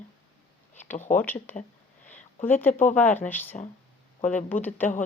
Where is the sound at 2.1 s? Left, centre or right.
Centre.